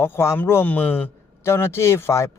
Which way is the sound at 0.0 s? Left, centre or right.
Left.